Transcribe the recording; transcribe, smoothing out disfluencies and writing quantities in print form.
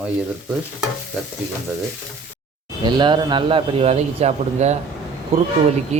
நோய் எதிர்ப்பு சக்தி கொண்டது. எல்லோரும் நல்லா இப்படி வதக்கி சாப்பிடுங்க. குறுக்கு வலிக்கு.